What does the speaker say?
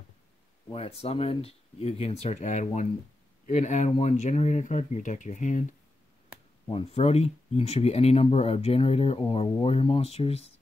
When it's summoned, you can search add one. You're gonna add one generator card from your deck to your hand. One Froti. You can tribute any number of generator or warrior monsters.